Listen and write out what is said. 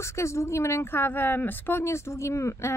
Bluzkę z długim rękawem, spodnie z długim